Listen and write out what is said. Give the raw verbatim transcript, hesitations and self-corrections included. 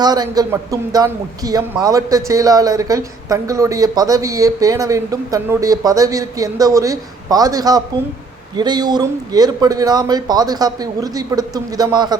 அதிகாரங்கள் மட்டும்தான் முக்கியம். மாவட்ட செயலாளர்கள் தங்களுடைய பதவியை பேண வேண்டும். தன்னுடைய பதவிக்கு எந்த ஒரு பாதுகாப்பும் இடையூறும் ஏற்படவிடாமல் பாதுகாப்பை உறுதிப்படுத்தும் விதமாக.